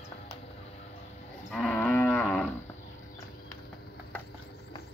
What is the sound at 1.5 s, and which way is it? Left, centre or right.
Moo, centre.